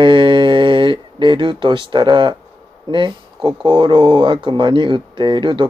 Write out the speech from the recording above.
えれるとしたらね、心を悪魔に売っている独